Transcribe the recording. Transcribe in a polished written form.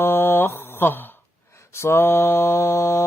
Sakhah.